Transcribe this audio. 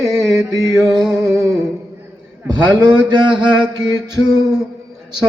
দিও, ভালো যাহা কিছু।